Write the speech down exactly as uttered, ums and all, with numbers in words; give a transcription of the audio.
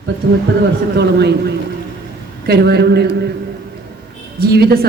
പത്ത് മുപ്പത് വർഷത്തോളമായി കരുവാരകുണ്ടിൽ ജീവിത.